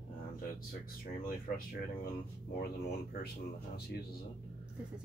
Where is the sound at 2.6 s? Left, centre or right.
Left.